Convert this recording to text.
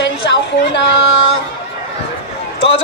声招呼呢？大家。